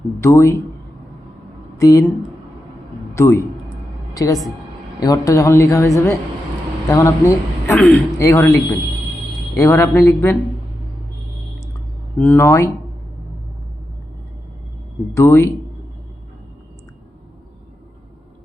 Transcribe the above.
2 3 2, ঠিক আছে। এই ঘরটা যখন লেখা হয়ে যাবে তখন আপনি এই ঘরে লিখবেন, এই ঘরে আপনি লিখবেন 9 2।